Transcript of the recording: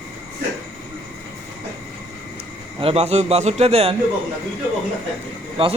আরে বাছুরটা দেন। দুইটা বকনা থাকবে। বাছুর।